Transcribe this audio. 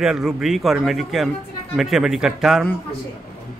Rubric or materia medica term.